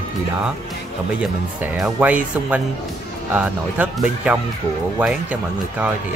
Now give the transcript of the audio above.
gì đó. Còn bây giờ mình sẽ quay xung quanh nội thất bên trong của quán cho mọi người coi. Thì.